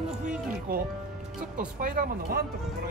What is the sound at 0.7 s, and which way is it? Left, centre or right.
Speech, right.